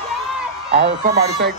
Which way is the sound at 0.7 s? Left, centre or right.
Right.